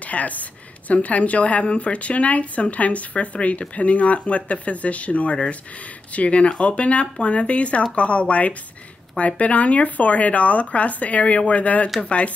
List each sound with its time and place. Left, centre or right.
0.0 s a woman's voice: left